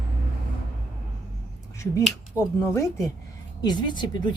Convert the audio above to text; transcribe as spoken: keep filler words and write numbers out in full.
Щоб їх обновити, і звідси підуть.